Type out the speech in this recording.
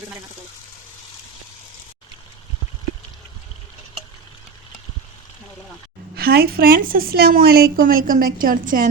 Hi friends, അസ്സലാമു അലൈക്കും. Welcome back to our channel.